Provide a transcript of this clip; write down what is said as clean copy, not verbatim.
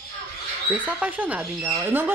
Eu sou apaixonada em Gala. Eu não